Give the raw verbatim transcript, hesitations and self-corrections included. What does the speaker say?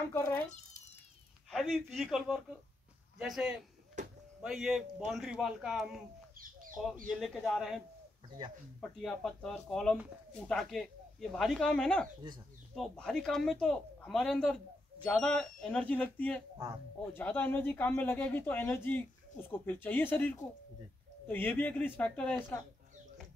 काम कर रहे हैं heavy physical work, जैसे भाई ये बाउंड्री वाल का हम ये लेके जा रहे हैं, पटिया पटिया पत्थर कॉलम उठा के, ये भारी काम है ना। जी सर। तो भारी काम में तो हमारे अंदर ज़्यादा एनर्जी लगती है। हाँ। और ज़्यादा एनर्जी काम में लगेगी तो एनर्जी उसको फिर चाहिए शरीर को। जी। तो ये भी एक रिस्क फैक्टर है इसका।